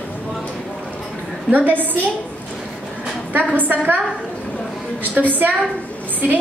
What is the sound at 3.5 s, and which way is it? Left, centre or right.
A woman's voice, right.